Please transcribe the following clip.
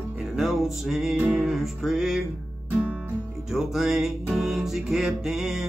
In an old sinner's prayer, he told things he kept in.